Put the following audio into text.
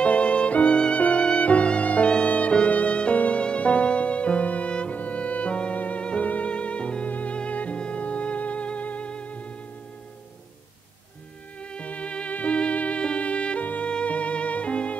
(no speech)